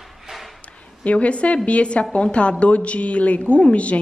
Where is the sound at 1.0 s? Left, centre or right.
Left.